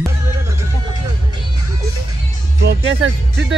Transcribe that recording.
तो कैसे सीधे।